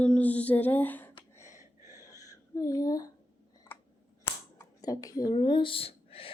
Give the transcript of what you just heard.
Gördüğünüz üzere şuraya takıyoruz.